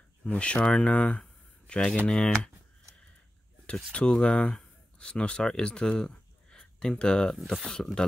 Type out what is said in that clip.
Musharna, Dragonair, Tortuga, Snowstar is the, I think the